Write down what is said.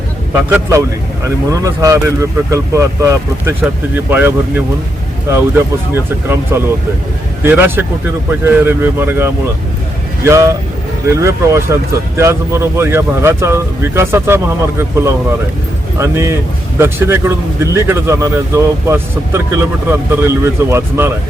ताकद लावली आणि म्हणूनच हा रेल्वे प्रकल्प आता प्रत्यक्षात त्याची पायाभरणी होऊन उद्यापासून याचं काम चालू होत आहे. 1300 कोटी रुपयाच्या या रेल्वे मार्गामुळं या रेल्वे प्रवाशांचं, त्याचबरोबर या भागाचा विकासाचा महामार्ग खुला होणार आहे आणि दक्षिणेकडून दिल्लीकडे जाणाऱ्या जवळपास 70 किलोमीटर अंतर रेल्वेचं वाचणार आहे.